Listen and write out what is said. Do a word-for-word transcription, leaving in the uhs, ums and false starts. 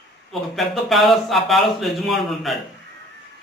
ఒక పెద్ద ప్యాలెస్, ఆ ప్యాలెస్లో యజమానుడు ఉంటున్నాడు.